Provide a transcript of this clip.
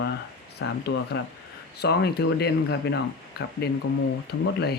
3 ตัวครับ2นี่ถือว่าเด่นครับพี่น้องครับเด่นกว่าหมู่ทั้งหมดเลย